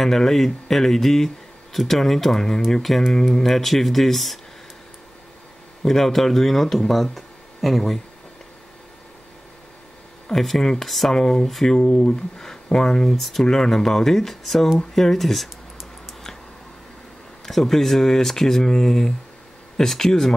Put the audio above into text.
And the LED to turn it on, and you can achieve this without Arduino too, but anyway, I think some of you want to learn about it, so here it is. So please excuse my